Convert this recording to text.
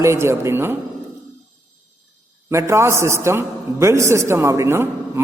அப்படின்னும், Madras system, bell system அப்படின்னும்.